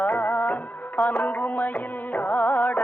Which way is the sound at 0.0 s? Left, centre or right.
Left.